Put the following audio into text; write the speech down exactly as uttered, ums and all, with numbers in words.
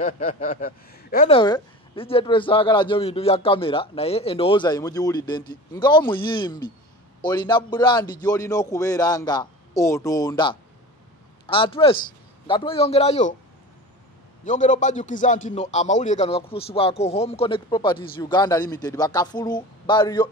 Anyway, D J Trace ayagala nnyo bintu bya kamera, naye endowooza ye mugiwulidde nti ng'omuyimbi olina brand gy'olina okubeera nga otonda. Trace, nga tweyongerayo, nyongera obajjukiza nti nno amawulire gano gakutuusibwako Home Connect Properties Uganda Limited, bakafulu ba real.